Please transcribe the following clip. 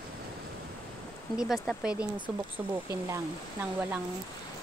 Hindi basta pwedeng subok-subukin lang nang walang